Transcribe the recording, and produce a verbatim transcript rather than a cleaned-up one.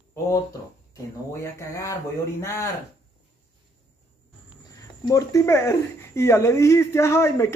Otro, que no voy a cagar, voy a orinar. Mortimer, y ya le dijiste a Jaime que